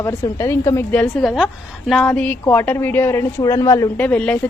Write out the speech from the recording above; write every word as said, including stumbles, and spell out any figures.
Hours ఉంటుంది. ఇంకా మీకు తెలుసు కదా, నాది క్వార్టర్ వీడియో ఎవరైనా చూడని వాళ్ళు ఉంటే వెళ్ళైతే.